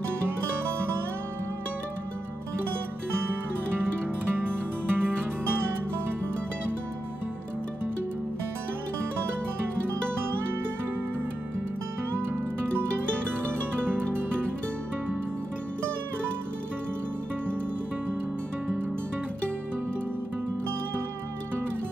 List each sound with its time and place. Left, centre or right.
4.4 s music: right